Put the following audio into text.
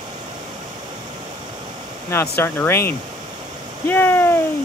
Now it's starting to rain. Yay!